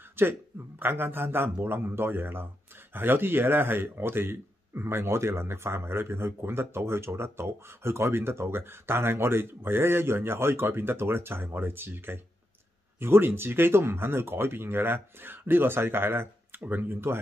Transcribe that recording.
即係簡簡單單，唔好諗咁多嘢啦。有啲嘢咧係我哋唔係我哋能力範圍裏邊去管得到、去做得到、去改變得到嘅。但係我哋唯一一樣嘢可以改變得到咧，就係我哋自己。如果連自己都唔肯去改變嘅咧，呢個世界咧永遠都係。